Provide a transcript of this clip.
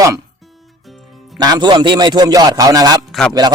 น้ำท่วมที่ไม่ท่วมยอดเขานะครับ ครับ เวลา